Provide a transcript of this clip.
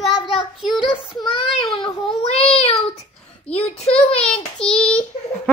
You have the cutest smile in the whole world. You too, Auntie.